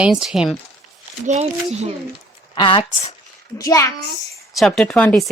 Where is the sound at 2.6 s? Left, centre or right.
Left.